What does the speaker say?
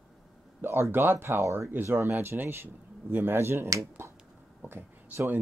Our God power is our imagination. We imagine and it, okay. So in